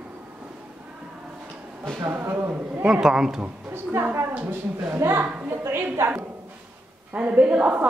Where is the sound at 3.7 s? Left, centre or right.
Right.